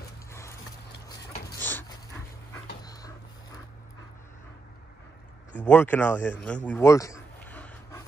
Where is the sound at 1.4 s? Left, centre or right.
Centre.